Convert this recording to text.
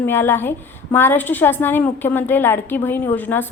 मिळालं आहे. महाराष्ट्र शासनाने मुख्यमंत्री लाडकी बहीण योजना.